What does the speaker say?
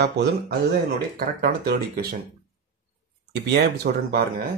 போதும். அதுதான் என்னுடைய கரெக்டான தேர்ட் ஈக்குவேஷன். இப்போ ஏன் இப்படி சொல்கிறேன்னு பாருங்க.